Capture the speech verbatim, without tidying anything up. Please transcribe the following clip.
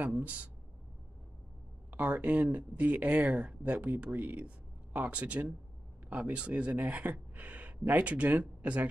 Atoms are in the air that we breathe. Oxygen, obviously, is in air. Nitrogen is actually